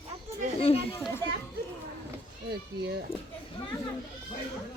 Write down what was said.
কি?